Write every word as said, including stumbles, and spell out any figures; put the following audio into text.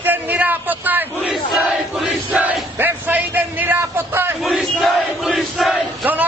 নিরাপত্তায় পুলিশ চাই, পুলিশ চাই। ব্যবসায়ীদের নিরাপত্তায় পুলিশ চাই, পুলিশ চাই। জন।